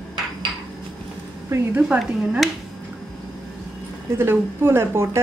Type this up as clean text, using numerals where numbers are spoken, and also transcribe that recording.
இப்போ இது பார்த்திங்கன்னா இதில் உப்புல போட்ட.